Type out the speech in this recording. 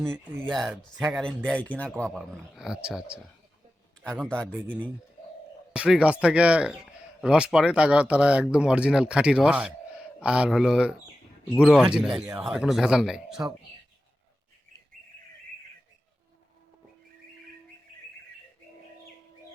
ইয়া saccharin দেয় কিনা কওয়া পারবো না। আচ্ছা আচ্ছা। এখন তো আর দেখিনি। সরাসরি গাছ থেকে রস পড়ে, তারা একদম অরিজিনাল খাঁটি রস, আর হলো গুঁড়ো অরিজিনাল, হয়, কোনো ভেজাল নাই। সব।